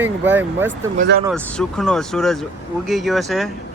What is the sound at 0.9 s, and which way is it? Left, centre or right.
Speech, right.